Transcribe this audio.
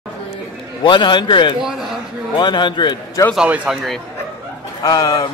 100. 100. 100. Joe's always hungry.